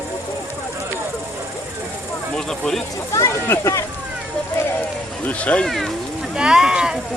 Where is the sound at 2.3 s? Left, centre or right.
Centre.